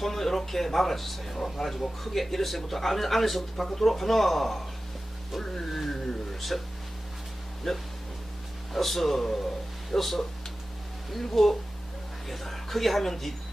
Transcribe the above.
손을 이렇게 말아주세요. 말아주고 크게 이래서부터 안에서부터 바깥으로 하나, 둘, 셋, 넷, 다섯, 여섯, 일곱, 여덟. 크게 하면